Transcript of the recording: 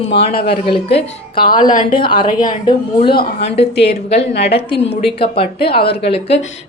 மாணவர்களுக்கு காலாண்டு, அரையாண்டு, முழு ஆண்டு தேர்வுகள் நடத்தி முடிக்கப்பட்டு அவர்களுக்கு.